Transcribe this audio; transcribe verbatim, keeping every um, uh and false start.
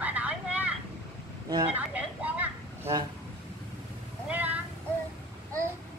Bà nội nha. Dạ. Bà nội giữ cho. Dạ. Nghe không?